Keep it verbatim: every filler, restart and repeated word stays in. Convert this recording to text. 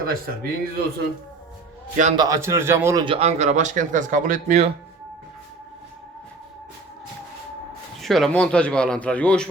Arkadaşlar bilginiz olsun. Yanda açılır cam olunca Ankara Başkent Gaz kabul etmiyor. Şöyle montaj bağlantılar yoğuş.